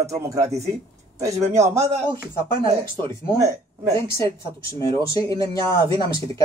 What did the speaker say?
Τρομοκρατηθεί. Παίζει με μια ομάδα. Όχι, θα πάει να ελέγξει το ρυθμό. Δεν ξέρει τι θα του ξημερώσει. Είναι μια δύναμη σχετικά.